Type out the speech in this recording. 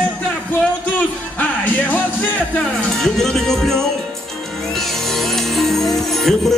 30 pontos, aí é Rosita. E o grande campeão.